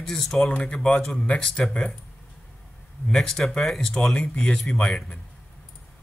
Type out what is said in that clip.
Install होने के बाद जो नेक्स्ट स्टेप है installing phpMyAdmin।